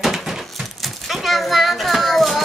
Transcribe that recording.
I got.